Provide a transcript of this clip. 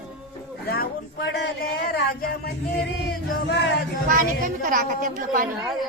जाऊन पडले राजा मंदिरी जोबाळा. पाणी कमी करा का त्यातलं पाणी.